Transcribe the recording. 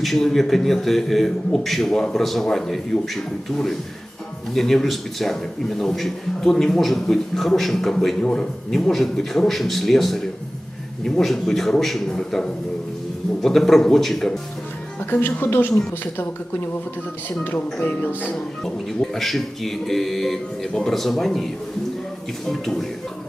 У человека нет общего образования и общей культуры, я не говорю специально, именно общей, то он не может быть хорошим комбайнером, не может быть хорошим слесарем, не может быть хорошим там, ну, водопроводчиком. А как же художник после того, как у него вот этот синдром появился? У него ошибки в образовании и в культуре.